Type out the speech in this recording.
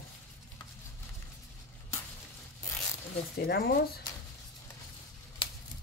Lo estiramos.